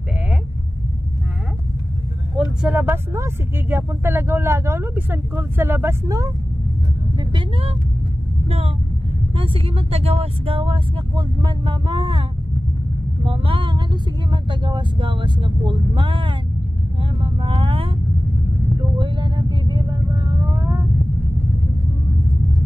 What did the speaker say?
Be? Ha? Cold sa labas, no? Sige, gyapon talagaw-lagaw, no? Bisan cold sa labas, no? Bebe, no? No? Ah, sige man tagawas-gawas nga cold man, mama. Mama, ano sige man tagawas-gawas nga cold man? Ha, mama? Luoy lang ng bibi, mama, oh.